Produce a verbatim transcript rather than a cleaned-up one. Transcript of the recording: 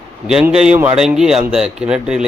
கங்கையும் அடங்கி அந்த கிணற்றிலே.